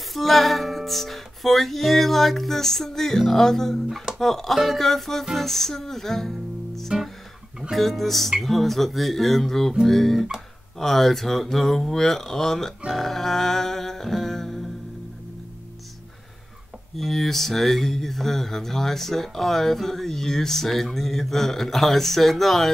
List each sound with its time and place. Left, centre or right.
0.1 s speech: centre
16.9 s speech: centre